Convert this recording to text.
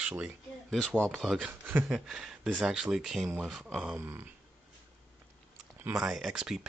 Actually, this wall plug, this actually came with my XP.